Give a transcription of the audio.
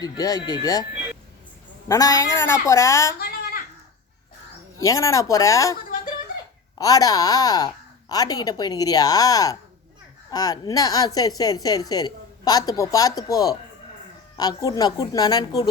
ஐயோ, நானா எங்கே நானா போகிற? எங்கே நானா போகிற? ஆடா, ஆட்டுக்கிட்ட போயினுக்கிறியா? ஆ என்ன? ஆ சரி சரி சரி சரி, பார்த்து போ, பார்த்து போ. ஆ கூட்டுனா கூட்டுனா நான் கூப்பிடு.